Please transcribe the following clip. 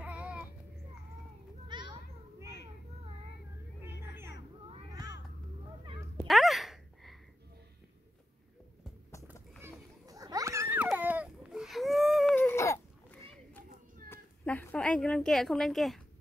Đó. Nào, không anh lên kia, không lên kia.